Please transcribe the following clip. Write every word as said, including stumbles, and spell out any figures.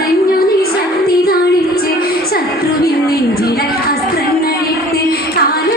നീ ശക്തി കാണിച്ച് ശത്രുവിൻ നെഞ്ചില അസ്ത്രങ്ങളിട്ട്.